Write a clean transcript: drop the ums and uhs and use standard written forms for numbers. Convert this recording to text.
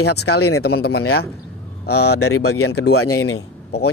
Lihat sekali nih teman-teman ya, dari bagian keduanya ini. Pokoknya.